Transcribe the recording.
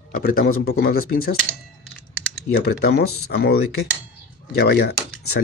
Apretamos un poco más las pinzas y apretamos a modo de que ya vaya saliendo.